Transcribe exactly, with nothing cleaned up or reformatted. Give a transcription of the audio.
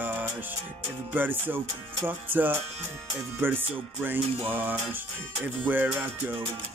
Everybody's so fucked up, everybody's so brainwashed. Everywhere I go.